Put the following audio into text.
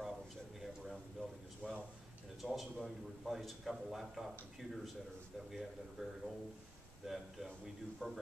Problems that we have around the building as well. And it's also going to replace a couple laptop computers that we have that are very old, that we do programming.